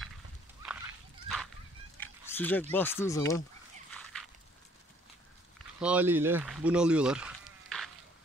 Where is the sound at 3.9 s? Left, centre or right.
Centre.